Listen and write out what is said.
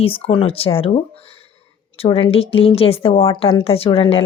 తీసుకొని వచ్చారు. చూడండి, క్లీన్ చేస్తే వాటర్ అంతా చూడండి.